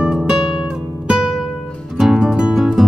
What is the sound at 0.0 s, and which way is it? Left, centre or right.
Music, centre.